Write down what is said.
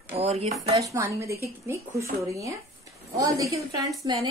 और ये फ्रेश पानी में देखिए कितनी खुश हो रही हैं। और देखिए फ्रेंड्स, मैंने